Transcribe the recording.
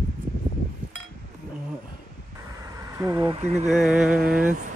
今日ウォーキングです。